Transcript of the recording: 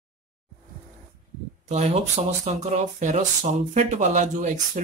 ତ I Hope ସମସ୍ତଙ୍କର ferrous sulphate ବାଲା ଯୋଉ।